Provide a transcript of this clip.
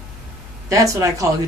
That's what I call a good.